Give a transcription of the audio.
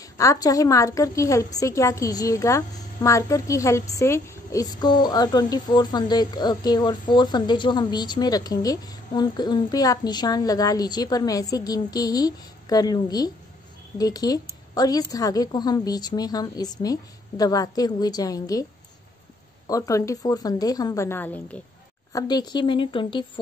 आप चाहे मार्कर की हेल्प से क्या कीजिएगा, मार्कर की हेल्प से इसको 24 फंदे के और 4 फंदे जो हम बीच में रखेंगे उन पे आप निशान लगा लीजिए, पर मैं ऐसे गिन के ही कर लूँगी। देखिए, और इस धागे को हम बीच में हम इसमें दबाते हुए जाएंगे और 24 फंदे हम बना लेंगे। अब देखिए मैंने 24